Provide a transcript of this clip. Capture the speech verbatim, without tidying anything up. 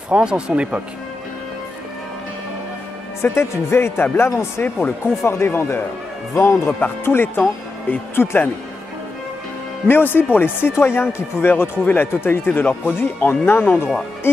France en son époque. C'était une véritable avancée pour le confort des vendeurs, vendre par tous les temps et toute l'année. Mais aussi pour les citoyens qui pouvaient retrouver la totalité de leurs produits en un endroit.